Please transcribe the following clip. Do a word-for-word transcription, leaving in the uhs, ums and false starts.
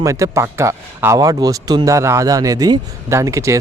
అయితే పక్కా. అవార్డు వస్తుందా రాదా అనేది దానికి.